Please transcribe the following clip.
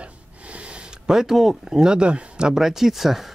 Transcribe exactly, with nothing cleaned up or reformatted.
Поэтому надо обратиться.